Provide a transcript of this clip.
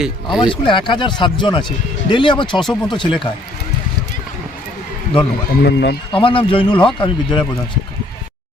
আমার স্কুলে 1007 জন আছে, ডেলি আবার 600 মতো ছেলে খায়। ধন্যবাদ। আপনার নাম? আমার নাম জৈনুল হক, আমি বিদ্যালয়ের প্রধান শিক্ষক।